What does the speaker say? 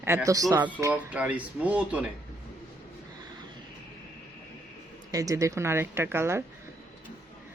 এত soft. Soft আর smooth অনেক। এই যে দেখুন আরেকটা কালার।